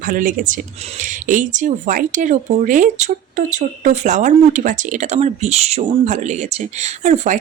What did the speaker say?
ভালো লেগেছে। এই যে হোয়াইটের ওপরে ছোট্ট ছোট্ট ফ্লাওয়ার মোটিভ আছে, এটা তো আমার ভীষণ ভালো লেগেছে। আর হোয়াইট।